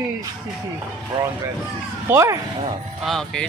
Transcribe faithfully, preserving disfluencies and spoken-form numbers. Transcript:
C C. four hundred C C. Four? Ah. Ah, okay.